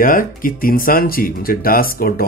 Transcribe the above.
की तिनसांजची म्हणजे डास्क और.